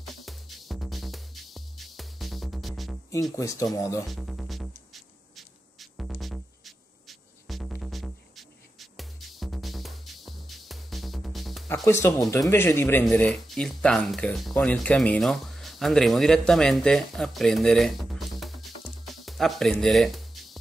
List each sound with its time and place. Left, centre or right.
0.0 s music: centre
3.3 s speech: centre
4.1 s music: centre
11.7 s speech: centre